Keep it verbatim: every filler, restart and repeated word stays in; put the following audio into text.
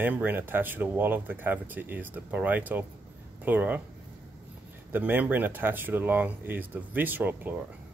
Membrane attached to the wall of the cavity is the parietal pleura. The membrane attached to the lung is the visceral pleura.